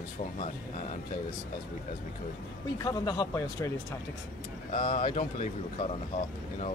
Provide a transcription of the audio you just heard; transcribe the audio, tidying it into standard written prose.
Format and played as we could. Were you caught on the hop by Australia's tactics? I don't believe we were caught on the hop. You know.